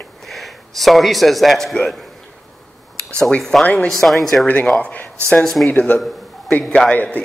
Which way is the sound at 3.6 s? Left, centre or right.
Left.